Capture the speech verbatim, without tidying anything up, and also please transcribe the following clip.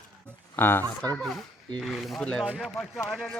ఆ. తర్వాత చూడు, ఈ వీళ్ళ ముగ్గురు లేవు.